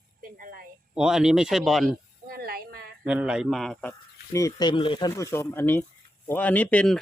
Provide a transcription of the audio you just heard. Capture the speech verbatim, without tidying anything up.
เป็นอะไร อ๋ออันนี้ไม่ใช่บอล เงินไหลมา เงินไหลมาครับ นี่เต็มเลยท่านผู้ชม อันนี้โอ้อันนี้เป็น